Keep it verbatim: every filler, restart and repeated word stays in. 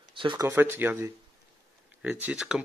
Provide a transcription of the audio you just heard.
Sauf qu'en fait, regardez, les titres, comme